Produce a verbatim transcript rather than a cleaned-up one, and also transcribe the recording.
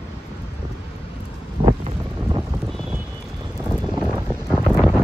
(no speech)